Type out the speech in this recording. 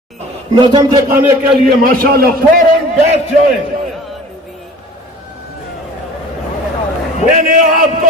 नज़म दिखाने के लिए माशाअल्लाह फौरन बैठ जाए। मैंने आपको।